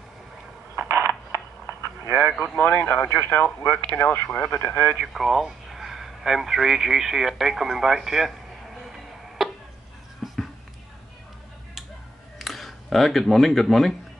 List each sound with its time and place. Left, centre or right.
0.7 s mechanisms: right
2.1 s speech: centre
2.6 s speech: left
4.9 s speech: centre
8.8 s tick-tock: centre
10.2 s a sound: centre
12.4 s speech: centre